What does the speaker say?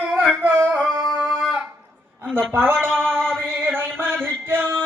அந்த பவளா வீடை மதிக்க.